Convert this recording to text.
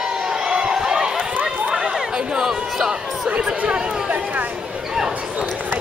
I know, stop. So excited. That guy.